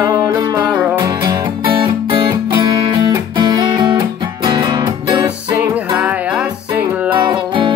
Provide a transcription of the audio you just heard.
No tomorrow. You sing high, I sing low.